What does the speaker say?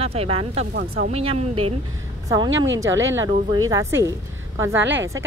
Phải bán tầm khoảng 65 đến 65.000 trở lên là đối với giá sỉ. Còn giá lẻ sẽ